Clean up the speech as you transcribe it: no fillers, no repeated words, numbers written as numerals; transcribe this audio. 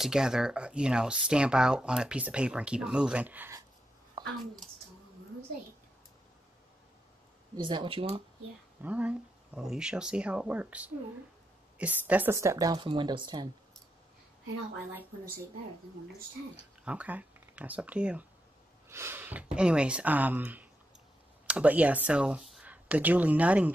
Together, you know, stamp out on a piece of paper and keep it moving. I'm installing Windows 8. Is that what you want? Yeah. All right. Well, you shall see how it works. That's a step down from Windows 10. I know, I like Windows 8 better than Windows 10. Okay. That's up to you. Anyways, but yeah, so the Julie Nutting.